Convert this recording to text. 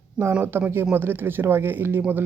ನಾನು ತಮಗೆ ಮೊದಲೇ ತಿಳಿಸಿರುವ ಹಾಗೆ ಇಲ್ಲಿ ಮೊದಲೇ.